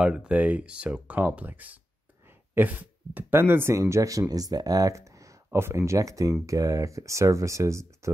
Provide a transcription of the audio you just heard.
Are they so complex? If dependency injection is the act of injecting services to